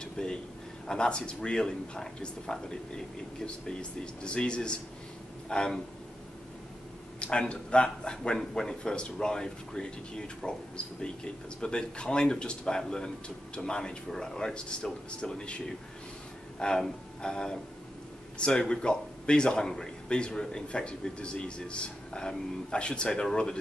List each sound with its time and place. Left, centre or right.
0.0 s a sound: centre
0.8 s a man's voice: centre
7.2 s a man's voice: left